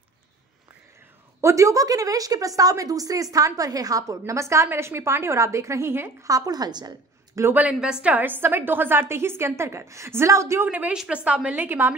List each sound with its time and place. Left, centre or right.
1.4 s a woman's voice: right
6.2 s a woman's voice: right
7.5 s a woman's voice: centre; by 10.7 s right
10.7 s a woman's voice: centre